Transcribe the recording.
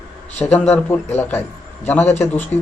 সেকেন্দারপুর এলাকায়। জানা গেছে, দুষ্কৃতী।